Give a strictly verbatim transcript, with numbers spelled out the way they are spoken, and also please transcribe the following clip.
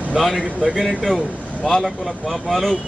దానికి తగినట్టు పాలకుల పాపాలు.